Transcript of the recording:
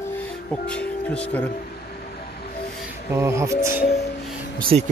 Och Pluskören. Jag har haft musik.